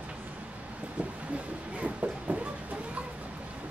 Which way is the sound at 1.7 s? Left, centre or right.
Right.